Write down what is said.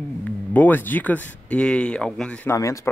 Boas dicas e alguns ensinamentos para